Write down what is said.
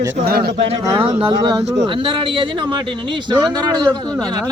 40 అంటున్నారు. అందరు అడిగేది నా మాట విను. నీ ఇష్టం. అందరు అడగరు. నేను అట్లా.